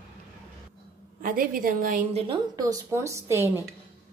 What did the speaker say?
అదేవిధంగా ఇందులో 2 స్పూన్స్ తేనె.